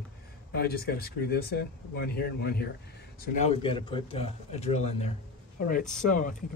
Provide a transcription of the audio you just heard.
Now I just got to screw this in, one here and one here. So now we've got to put a drill in there. All right, so I think